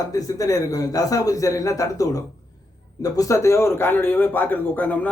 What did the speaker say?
சிந்தனை இருக்கும். தசாபுத்தி சரியில்லைன்னா தடுத்து விடும். இந்த புஸ்தகத்தையோ ஒரு காணொலியோ பார்க்கறதுக்கு உட்காந்தோம்னா.